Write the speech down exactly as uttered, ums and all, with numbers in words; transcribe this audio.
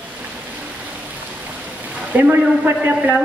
Démosle un fuerte aplauso.